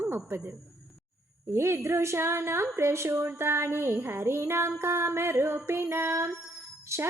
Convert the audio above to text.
30. ஈத்ருஷானாம் பிரசூதானி ஹரிணாம் காமரூபிணாம்.